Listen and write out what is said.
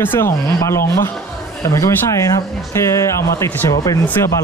เสื้อของบาลองปะแต่มันก็ไม่ใช่นะครับแค่เอามาติดเฉยๆว่าเป็นเสื้อบา